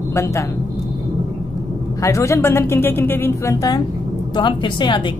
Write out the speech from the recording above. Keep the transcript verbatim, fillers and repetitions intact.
बनता है। हाइड्रोजन बंधन किनके किनके बीच बनता है, तो हम फिर से यहाँ देखते।